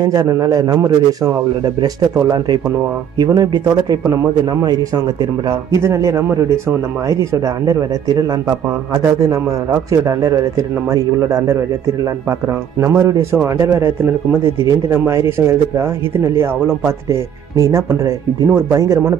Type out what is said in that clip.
Change ஆனதுனால நம்ம ரூடியஸும் அவளோட பிரெஸ்ட்டை தொடலான்னு ட்ரை பண்ணுவான். இவனும் இப்படி தொட ட்ரை பண்ணும்போது நம்ம ஐரிஸும் அங்க திரும்புறா. இதனாலே நம்ம ரூடியஸும் நம்ம ஐரிஸோட அண்டர் வேற திருடலான்னு பார்ப்பான். அதாவது நம்ம ராக்ஸியோட அண்டர் வேற திருடின மாதிரி இவளோட அண்டர் வேற திருடலான்னு பாக்குறான். நம்ம ரூடியஸும் அண்டர் வேற திருடு இருக்கும்போது திடீர்னு நம்ம ஐரிஸும் எழுதுக்கிறா. இதனாலே அவளும் பார்த்துட்டு நீ என்ன பண்ற இப்படின்னு ஒரு பயங்கரமான